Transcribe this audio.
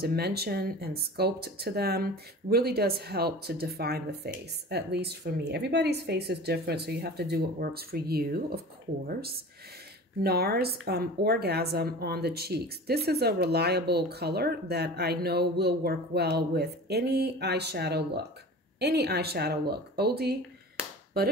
Dimension and sculpt to them really does help to define the face, at least for me. Everybody's face is different, so you have to do what works for you, of course. NARS Orgasm on the cheeks. This is a reliable color that I know will work well with any eyeshadow look. Any eyeshadow look. Oldie but